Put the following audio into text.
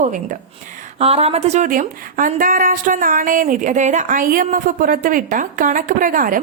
കോവിന്ദ്. ആറാമത്തെ ചോദ്യം, അന്താരാഷ്ട്ര നാണയനിധി അതായത് IMF പുറത്തുവിട്ട കണക്ക് പ്രകാരം